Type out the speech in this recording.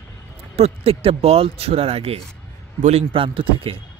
প্রত্যেকটা বল ছোড়ার আগে বোলিং প্রান্ত থেকে।